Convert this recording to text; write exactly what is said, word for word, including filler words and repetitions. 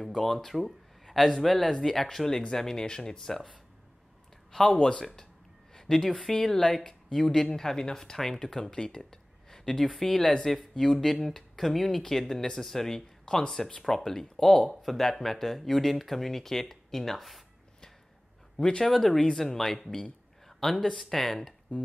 Gone through, as well as the actual examination itself. How was it? Did you feel like you didn't have enough time to complete it? Did you feel as if you didn't communicate the necessary concepts properly? Or, for that matter, you didn't communicate enough? Whichever the reason might be, understand.